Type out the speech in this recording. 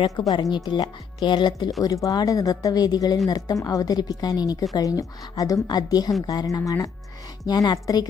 വഴക്ക് പറഞ്ഞിട്ടില്ല. കേരളത്തിൽ ഒരുപാട് നൃത്തവേദികളിൽ നൃത്തം അവതരിപ്പിക്കാൻ എനിക്ക് കഴിഞ്ഞു. അതും അദ്ദേഹം കാരണമാണ്. ഞാൻ അത്രയ്ക്ക്.